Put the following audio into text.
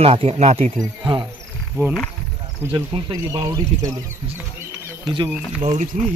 नहाती थी। हाँ, वो ना वो जलकुंड था, ये बावड़ी थी पहले, ये जो बावड़ी थी ना।